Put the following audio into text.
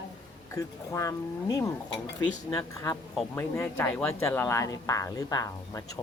คือความนิ่มของ fish นะครับ ผมไม่แน่ใจว่าจะละลายในปากหรือเปล่ามาชม